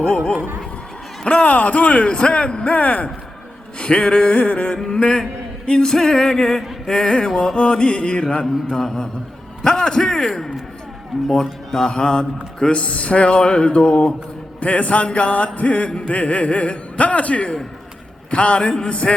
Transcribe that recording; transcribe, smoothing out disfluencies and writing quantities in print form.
하나 둘 셋 넷. 흐르는 내 인생의 애원이란다. 다같이 못다한 그 세월도 태산 같은데. 다같이 가는.